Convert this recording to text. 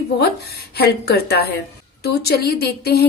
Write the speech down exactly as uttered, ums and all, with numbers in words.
बहुत हेल्प करता है। तो चलिए देखते हैं।